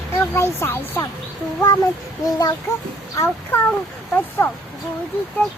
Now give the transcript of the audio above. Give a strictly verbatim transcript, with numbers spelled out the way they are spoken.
เอาไฟฉายส่องดูว่ามันมีเราก็เอากล้องไปส่องดูที่ใก